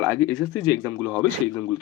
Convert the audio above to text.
আগে এসএসসি যে এক্সামগুলো হবে সেই এক্সামগুলো।